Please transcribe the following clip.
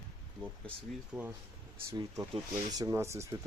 Кнопка світла. Світло тут на 18.